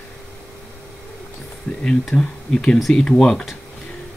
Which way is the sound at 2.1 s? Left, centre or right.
Centre.